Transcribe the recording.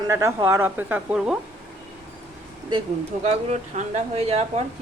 ঠান্ডাটা হওয়ার অপেক্ষা করব। দেখুন ধোকাগুলো ঠান্ডা হয়ে যাওয়ার পর।